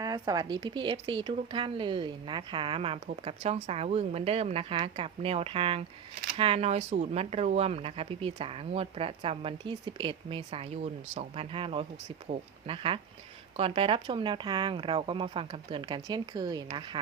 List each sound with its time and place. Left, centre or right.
0.0 s speech: centre